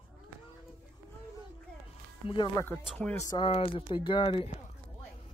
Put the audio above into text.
I'm gonna get like a twin size if they got it.